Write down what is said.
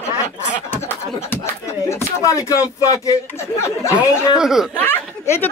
Somebody come fuck it. Over. It